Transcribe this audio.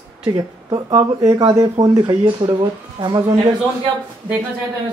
ठीक है, तो अब एक आधे फ़ोन दिखाइए थोड़े बहुत अमेज़न के। अमेज़न के आप देखना चाहें तो।